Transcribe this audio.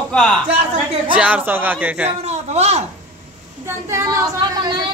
400 का केक है। जानते हैं।